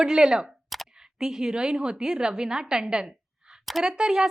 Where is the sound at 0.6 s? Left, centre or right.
Centre.